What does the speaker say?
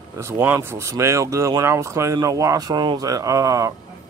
It's wonderful. Smell good. When I was cleaning the washrooms at